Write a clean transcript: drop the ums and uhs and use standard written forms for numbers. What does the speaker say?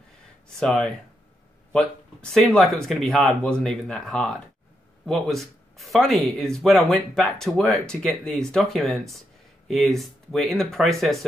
So what seemed like it was going to be hard wasn't even that hard. What was funny is when I went back to work to get these documents is we're in the process.